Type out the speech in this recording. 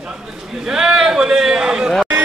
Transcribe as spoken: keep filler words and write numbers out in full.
जय बोले.